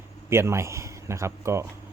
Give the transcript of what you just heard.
เปลี่ยนใหม่นะครับ ก็